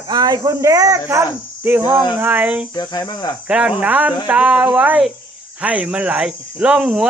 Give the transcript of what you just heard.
อายคนเด็กคันที่ห้องไห้ เจอใครบ้างล่ะ กลั้นน้ำตาไว้ ให้มันไหลล่องหัว